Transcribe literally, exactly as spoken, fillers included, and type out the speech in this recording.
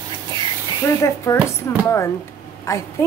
For the first month, I think.